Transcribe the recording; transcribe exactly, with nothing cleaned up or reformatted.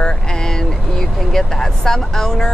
And you can get that. Some owners